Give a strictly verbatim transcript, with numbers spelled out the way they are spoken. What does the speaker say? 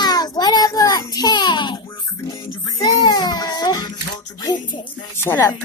Whatever it takes. Shut up.